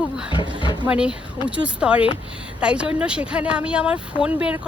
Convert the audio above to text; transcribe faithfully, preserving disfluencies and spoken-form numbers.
মানে উঁচু স্তরের, তাই জন্য সেখানে আমি আমার ফোন বের।